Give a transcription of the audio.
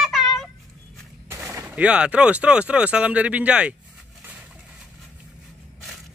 Ya, terus, terus, terus. Salam dari Binjai.